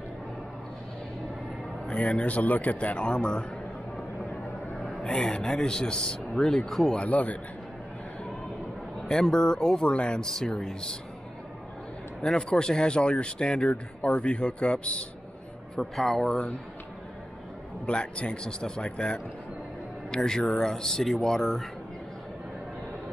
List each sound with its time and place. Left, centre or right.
1.9 s speech: left
4.8 s a sound: left
5.2 s speech: centre
7.0 s a man's voice: left
9.0 s speech: centre
12.2 s speech: centre
15.7 s speech: centre
17.8 s speech: left; by 21.6 s centre